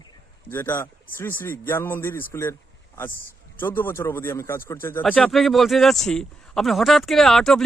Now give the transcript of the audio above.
যেটা শ্রী শ্রী জ্ঞান মন্দির স্কুলের আজ 14 বছর অবধি আমি কাজ করতে যাচ্ছি। আচ্ছা, আপনাকে বলতে যাচ্ছি, আপনি হঠাৎ করে আর্ট অফ